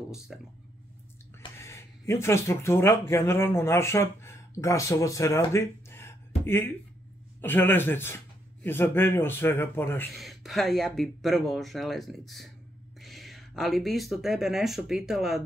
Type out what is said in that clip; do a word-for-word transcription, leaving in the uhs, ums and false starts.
Ustanovu. Infrastruktura, generalno naša, gasovod se radi i železnica. Izaberi od svega po nešto. Pa ja bi prvo o železnici. Ali bi isto tebe nešto pitala.